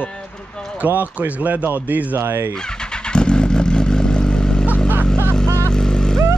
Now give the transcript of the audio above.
Kako izgleda od iza, ej.